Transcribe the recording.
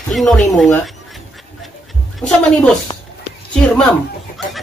Ingno nimo nga, unsa man ni boss? Sir, ma'am.